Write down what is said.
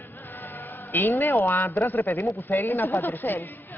Είναι ο άντρας, ρε παιδί μου, που θέλει να Εσύ πού το παντρευτεί. ξέρεις;